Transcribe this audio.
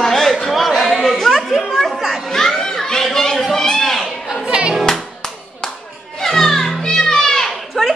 Hey, come on. 24 seconds. Can I go on your phones now? Okay. Come on, do it!